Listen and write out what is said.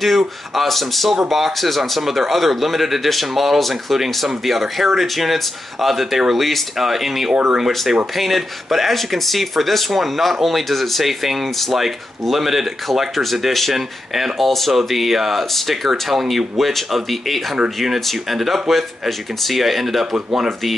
Do some silver boxes on some of their other limited edition models, including some of the other heritage units that they released in the order in which they were painted. But as you can see for this one, not only does it say things like limited collector's edition and also the sticker telling you which of the 800 units you ended up with. As you can see, I ended up with one of the